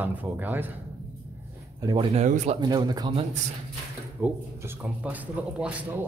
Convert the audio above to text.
Stand for, guys? Anybody knows, let me know in the comments. Oh, just come past the little blast hole.